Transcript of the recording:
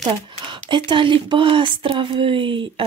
Это алебастровый.